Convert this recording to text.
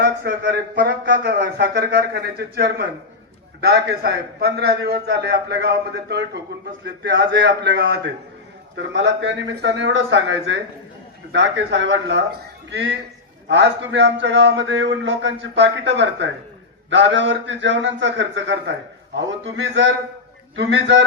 सहकारी पराग साखर कारखान्याचे चेअरमन डाके साहेब 15 दिवस झाले आपल्या गावामध्ये तळ ठोकून बसले, ते आजही आपल्या गावात आहेत. तर मला त्या निमित्ताने एवढं सांगायचंय डाके साहेबांना की आज तुम्ही आमच्या गावामध्ये येऊन लोकांची पाकिटं भरताय, धाब्यावरती जेवणांचा खर्च करताय. अहो, तुम्ही जर